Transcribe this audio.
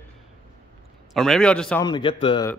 Or maybe I'll just tell him to get the